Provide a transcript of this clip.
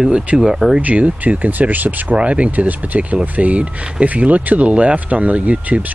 To urge you to consider subscribing to this particular feed. If you look to the left on the YouTube